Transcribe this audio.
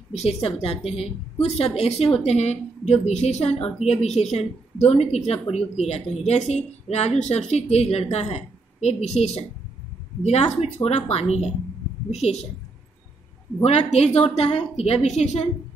विशेषता बताते हैं। कुछ शब्द ऐसे होते हैं जो विशेषण और क्रिया विशेषण दोनों की तरह प्रयोग किए जाते हैं। जैसे राजू सबसे तेज लड़का है, ये विशेषण। गिलास में थोड़ा पानी है, विशेषण। घोड़ा तेज दौड़ता है, क्रिया विशेषण।